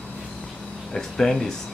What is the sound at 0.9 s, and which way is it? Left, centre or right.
Speech, centre.